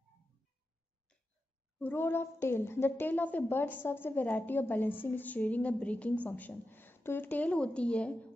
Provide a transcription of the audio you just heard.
Role of tail. The tail of a bird serves a variety of balancing, steering and braking function. तो जो tell होती है